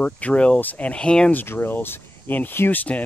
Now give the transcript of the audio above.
Drills and hands drills in Houston.